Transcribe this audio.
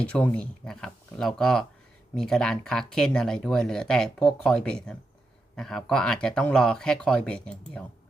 ช่วงนี้นะครับ เราก็มีกระดาน Kraken อะไรด้วย เหลือแต่พวก Coinbase นะครับ ก็อาจจะต้องรอแค่ Coinbase อย่างเดียว